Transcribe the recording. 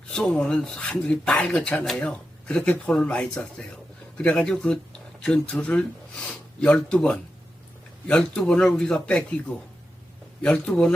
쏘면은 하늘이 빨갛잖아요. 그렇게 포를 많이 쐈어요. 그래가지고 그 전투를 12번, 12번을 우리가 뺏기고 12번을.